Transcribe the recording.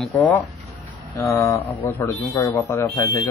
आपको थोड़ा जूम करके बता दिया था।